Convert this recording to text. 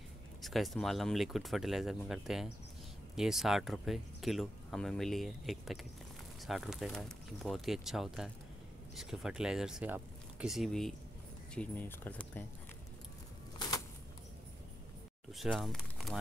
इसका इस्तेमाल हम लिक्विड फर्टिलाइज़र में करते हैं। ये 60 रुपये किलो हमें मिली है, एक पैकेट 60 रुपये का है। ये बहुत ही अच्छा होता है। इसके फर्टिलाइज़र से आप किसी भी चीज़ में यूज़ कर सकते हैं। दूसरा हम।